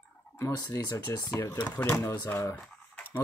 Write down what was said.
Most of these are just, they're put in those,